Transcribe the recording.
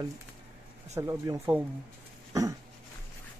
Sa loob yung foam.